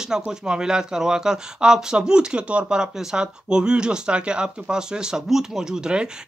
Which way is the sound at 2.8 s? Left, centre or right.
Centre.